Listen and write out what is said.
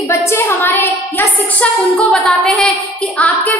बच्चे हमारे या शिक्षक उनको बताते हैं कि आपके।